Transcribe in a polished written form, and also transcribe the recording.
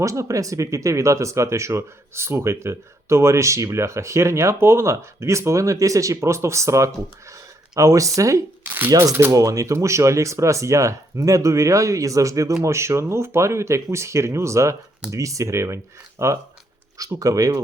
Можна, в принципі, піти віддати, сказати, що слухайте, товариші, бляха, херня повна, 2,5 тисячі просто в сраку. А ось цей я здивований, тому що AliExpress я не довіряю і завжди думав, що ну впарюють якусь херню за 200 гривень. А штука виявилася.